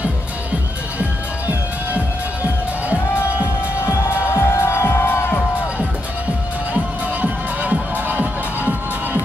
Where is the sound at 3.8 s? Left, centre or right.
Left.